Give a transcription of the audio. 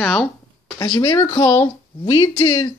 Now, as you may recall, we did